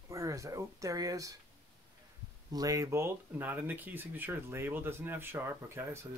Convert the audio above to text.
Where is it? Oh, there he is. Labeled, not in the key signature, labeled as an F sharp, okay? So